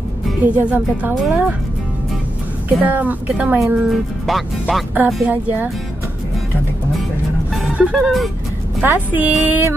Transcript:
Ya jangan sampai tahu lah. Kita main rapi aja. Cantik banget sekarang. Makasih.